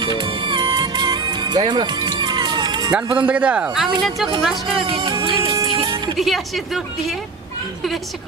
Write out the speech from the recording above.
যাই আমরা। গান প্রথম থেকে দাও। আমি না চোখে মাস্কারা দিইনি, ভুলে গেছি, দিয়ে আসি দূর দিয়ে বেশি।